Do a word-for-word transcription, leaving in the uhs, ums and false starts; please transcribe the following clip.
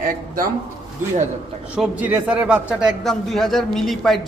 একদম দুই হাজার টাকা। সবজি রেসারের বাচ্চাটা একদম দুই হাজার, মিলি পাইট।